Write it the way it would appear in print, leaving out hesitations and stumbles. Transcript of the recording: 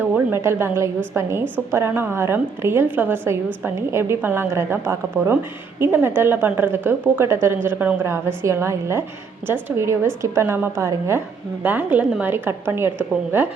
Volt metal பேங்கில் use பண்ணி சூப்பரான ஆரம் ரியல் ஃப்ளவர்ஸை யூஸ் பண்ணி எப்படி பண்ணலாங்கிறத தான் பார்க்க போகிறோம். இந்த மெத்தடில் பண்ணுறதுக்கு பூக்கட்டை தெரிஞ்சிருக்கணுங்கிற அவசியம்லாம் இல்லை. ஜஸ்ட் வீடியோவை ஸ்கிப் பண்ணாமல் பாருங்கள். பேங்கில் இந்த மாதிரி கட் பண்ணி எடுத்துக்கோங்க.